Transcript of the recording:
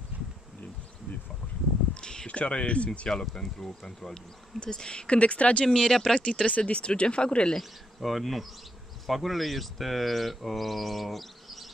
Din fagure. Deci ceara e esențială pentru albine. Când extragem mierea, practic trebuie să distrugem fagurele? Nu. Fagurele este